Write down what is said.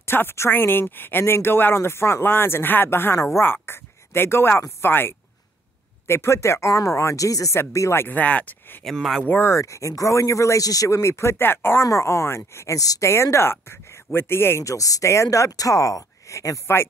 tough training and then go out on the front lines and hide behind a rock. They go out and fight. They put their armor on. Jesus said, be like that in my word and grow in your relationship with me. Put that armor on and stand up with the angels. Stand up tall and fight.